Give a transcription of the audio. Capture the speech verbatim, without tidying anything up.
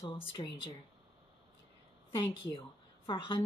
Stranger. Thank you for hundreds.